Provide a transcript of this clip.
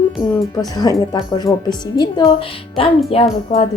Посилання також в описі відео. Там я викладую.